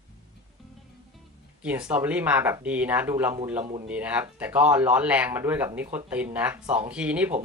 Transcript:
กลิ่นสตรอเบอรี่มาแบบดีนะ ดูละมุนละมุนดีนะครับ แต่ก็ร้อนแรงมาด้วยกับนิโคตินนะ2ทีนี่ผม